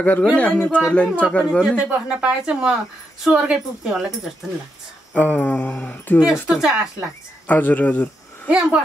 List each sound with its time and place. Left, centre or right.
0.0 s speech: centre
1.8 s a woman's voice: centre
5.1 s speech: left
6.1 s a woman's voice: centre
7.4 s speech: left
8.5 s a woman's voice: centre